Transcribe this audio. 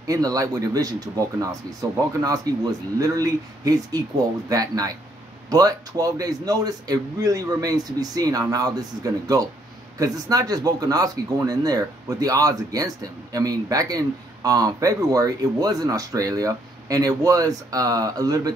in the lightweight division to Volkanovski. So Volkanovski was literally his equal that night. But 12 days notice, it really remains to be seen on how this is going to go. Because it's not just Volkanovski going in there with the odds against him. I mean, back in February, it was in Australia, and it was a little bit